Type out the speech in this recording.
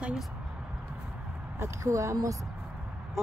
Años. Aquí jugábamos.